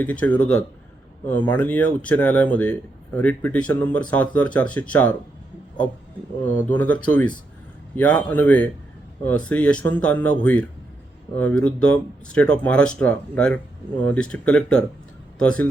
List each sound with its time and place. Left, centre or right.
0.0 s speech: centre
6.4 s speech: centre